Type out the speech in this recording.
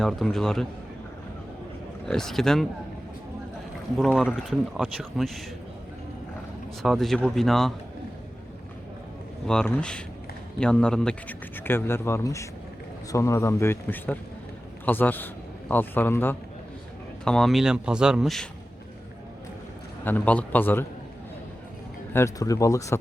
Yardımcıları. Eskiden buralar bütün açıkmış. Sadece bu bina varmış. Yanlarında küçük küçük evler varmış. Sonradan büyütmüşler. Pazar altlarında tamamıyla pazarmış. Yani balık pazarı. Her türlü balık.